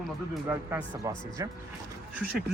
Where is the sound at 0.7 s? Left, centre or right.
Centre.